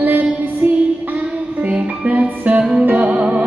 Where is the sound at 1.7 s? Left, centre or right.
Right.